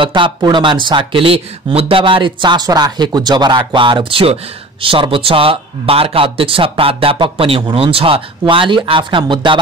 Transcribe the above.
पूर्णमान साक्यले मुद्दाबारे चासो राखेको जबराको आरोप थियो। सर्वोच्च बारका अध्यक्ष प्राध्यापक पनि हुनुहुन्छ। उहाँले आफ्ना मुद्दा।